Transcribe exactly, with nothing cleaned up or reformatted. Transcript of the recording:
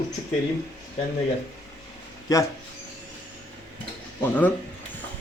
Kurtçuk vereyim. Kendine gel. Gel. Onanın.